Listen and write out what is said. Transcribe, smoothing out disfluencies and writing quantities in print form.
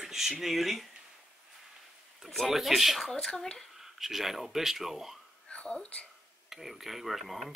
Even zien aan jullie. De balletjes. Zijn best wel groot geworden. Ze zijn al best wel groot. Even kijken, waar is mijn hand?